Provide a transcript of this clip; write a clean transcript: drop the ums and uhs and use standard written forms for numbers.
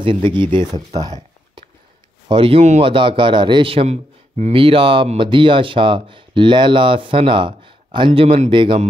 ज़िंदगी दे सकता है। और यूँ अदाकारा रेशम, मीरा, मदिया शाह, लैला सना, अंजुमन बेगम।